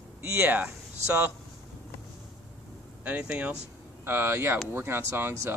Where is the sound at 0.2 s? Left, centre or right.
Right.